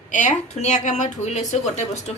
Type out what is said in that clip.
এয়া ধুনীয়াকৈ মই ধুই লৈছোঁ গোটেই বস্তু।